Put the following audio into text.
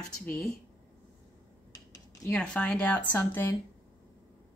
To be. You're going to find out something.